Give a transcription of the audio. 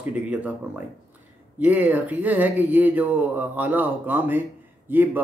की डिग्री अता फरमाई। ये हकीकत है कि ये जो आला हुकाम हैं ये।